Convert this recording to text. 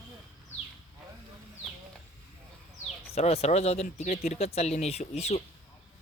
सरळ सरळ जाऊ दे ना, तिकडे तिरकत चालली नाही. Issue issue.